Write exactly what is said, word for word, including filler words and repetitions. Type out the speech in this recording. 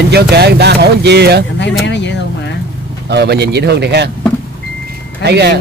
Cho kệ người ta hỏi chi vậy? Anh thấy bé nó dễ thương mà. Ờ mà nhìn dễ thương thiệt ha. Thấy.